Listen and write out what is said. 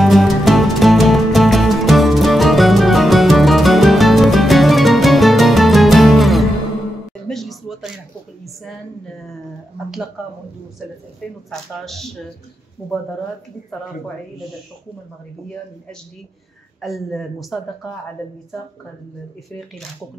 المجلس الوطني لحقوق الإنسان أطلق منذ سنة 2019 مبادرات للترافع لدى الحكومة المغربية من أجل المصادقة على الميثاق الإفريقي لحقوق.